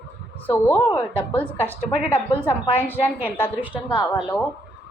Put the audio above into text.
So డబ్బులు కష్టపడి డబ్బులు సంపాదించడానికి ఎంత అదృష్టం కావాలో.